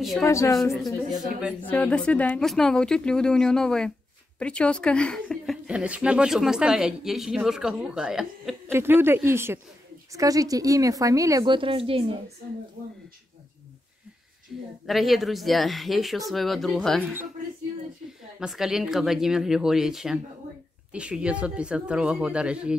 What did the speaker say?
Пожалуйста. Все, до свидания. Мы снова у тети Люды, у нее новая прическа. Яночка, я еще глухая, я еще немножко глухая. Тетя Люда ищет. Скажите имя, фамилия, год рождения. Дорогие друзья, я ищу своего друга Москаленко Владимира Григорьевича, 1952 года рождения.